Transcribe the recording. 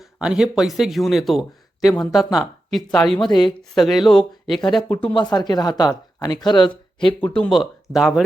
आणि हे पैसे घेऊन येतो. ते म्हणतात ना की चाळीमध्ये सगळे लोक एखाद्या कुटुंबासारखे राहतात आणि खरंच हे कुटुंब दाभाडे.